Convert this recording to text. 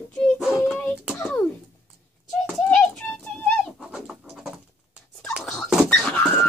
GTA, go! GTA, GTA! Stop!